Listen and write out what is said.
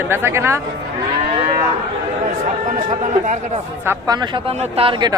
বেচা কেনা? 56-57 টার্গেট আছে। 56-57 টার্গেট।